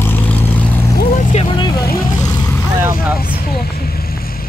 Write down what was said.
Well, let's get run over. My arm hurts.